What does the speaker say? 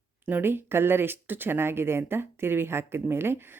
ನೋಡಿ, ಕಲ್ಲರ್ ಎಷ್ಟು ಚೆನ್ನಾಗಿದೆ ಅಂತ ತಿರುವಿ ಹಾಕಿದ ಮೇಲೆ.